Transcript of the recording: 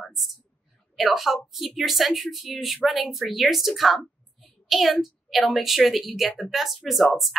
It'll help keep your centrifuge running for years to come, and it'll make sure that you get the best results.